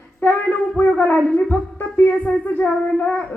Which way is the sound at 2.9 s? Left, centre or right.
Left.